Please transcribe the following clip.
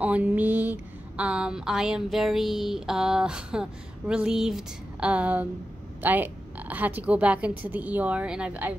On me. I am very relieved. I had to go back into the ER, and I've